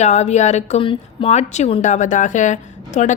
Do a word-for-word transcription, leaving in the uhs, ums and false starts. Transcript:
ஆவியாருக்கும் மாட்சி உண்டாவதாக. தொடக்க.